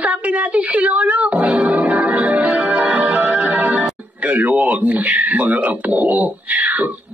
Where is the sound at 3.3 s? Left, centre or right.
Right.